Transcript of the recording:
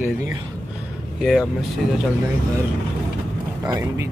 दे दी ये। अब मैं सीधा चलते हैं घर, टाइम भी।